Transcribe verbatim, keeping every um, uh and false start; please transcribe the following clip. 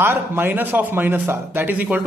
R minus of minus R, that is equal to.